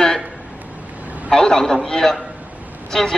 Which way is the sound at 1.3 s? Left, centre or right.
Centre.